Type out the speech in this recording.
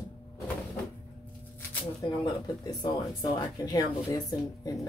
I think I'm going to put this on so I can handle this and